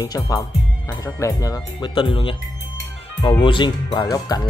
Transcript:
Những sản phẩm này rất đẹp nha, mới tinh luôn nha, màu gojin và góc cạnh.